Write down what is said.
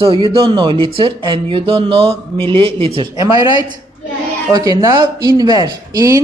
So you don't know liter and you don't know milliliter. Am I right? Yeah. Okay, now in where? In.